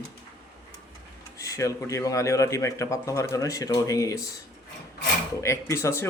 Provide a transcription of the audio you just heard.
শিয়ালকুটি এবং আলিওয়ালা ডিম একটা পাতলা হওয়ার কারণে সেটাও ভেঙে গেছে। তো এক পিস আছে।